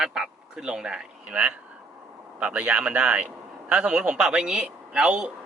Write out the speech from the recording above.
ปรับขึ้นลงได้เห็นไหม ปรับระยะมันได้ ถ้าสมมุติผมปรับไว้อย่างนี้ แล้ว